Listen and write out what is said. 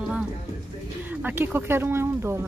Aqui qualquer um é $1.